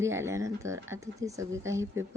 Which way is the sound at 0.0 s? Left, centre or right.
Centre.